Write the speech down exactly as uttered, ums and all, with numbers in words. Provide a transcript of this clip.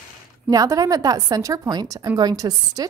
Now that I'm at that center point, I'm going to stitch